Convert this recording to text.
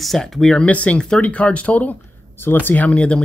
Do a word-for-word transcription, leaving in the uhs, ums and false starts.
Set. We are missing thirty cards total, so let's see how many of them we